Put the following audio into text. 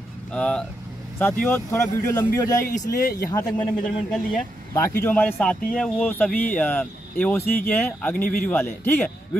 साथियों थोड़ा वीडियो लंबी हो जाएगी इसलिए यहाँ तक मैंने मेजरमेंट कर लिया है। बाकी जो हमारे साथी है वो सभी AOC के हैं, अग्निवीर वाले, ठीक है।